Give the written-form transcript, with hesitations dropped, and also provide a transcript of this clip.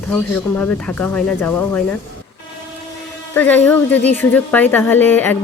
কোথাও সেরকমভাবে থাকা হয় না, যাওয়াও হয় না। তো যাই হোক, যদি সুযোগ পাই তাহলে।